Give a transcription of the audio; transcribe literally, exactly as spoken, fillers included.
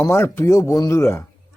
আমার প্রিয় বন্ধুরা।